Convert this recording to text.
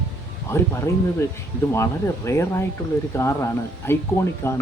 അവർ പറയുന്നത് ഇത് വളരെ റെയറായിട്ടുള്ളൊരു കാറാണ്, ഐക്കോണിക്കാണ്.